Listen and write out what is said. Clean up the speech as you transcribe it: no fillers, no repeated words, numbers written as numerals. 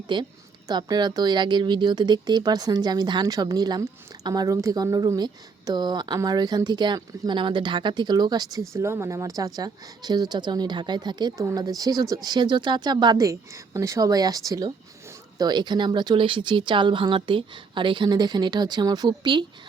তো আপনারা তো এর আগের ভিডিওতে দেখতেই পারছেন যে আমি ধান সব নিলাম আমার রুম থেকে অন্য রুমে। তো আমার ওইখান থেকে মানে আমাদের ঢাকা থেকে লোক আসছিল, মানে আমার চাচা, সেজো চাচা, উনি ঢাকায় থাকে। তো ওনাদের সেজো সেজো চাচা বাদে মানে সবাই আসছিল। তো এখানে আমরা চলে এসেছি চাল ভাঙাতে। আর এখানে দেখেন এটা হচ্ছে আমার ফুপ্পি।